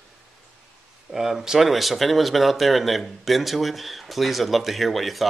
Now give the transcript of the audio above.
So anyway, so if anyone's been out there and they've been to it, please, I'd love to hear what you thought.